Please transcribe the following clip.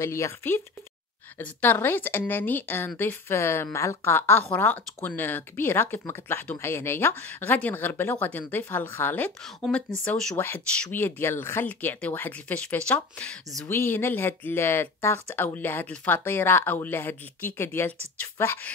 ليا خفيف، اضطريت انني نضيف معلقه أخرى تكون كبيرة كيف ما كتلاحظوا معايا هنايا. غادي نغربلها وغادي نضيفها للخليط، وما تنساوش واحد شوية ديال الخل كيعطي واحد الفشفشه زوينة لهاد ال tarte أو لهاد الفطيره أو لهاد الكيكه ديال التفاح.